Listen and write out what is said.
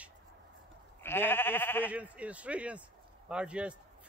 Then East Friesians are just.